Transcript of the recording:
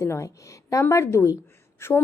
নয়। নাম্বার 2।